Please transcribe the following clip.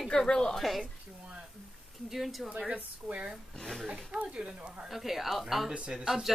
Gorilla arms. K. If you want. Can do into a heart? Like a square. Remember I could probably do it into a heart. Okay, I'll Remember to say this is.